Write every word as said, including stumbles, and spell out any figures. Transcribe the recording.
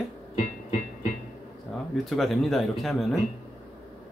자, mute가 됩니다. 이렇게 하면은.